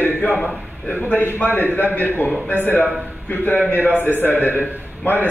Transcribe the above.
Gerekiyor ama bu da ihmal edilen bir konu. Mesela kültürel miras eserleri maalesef.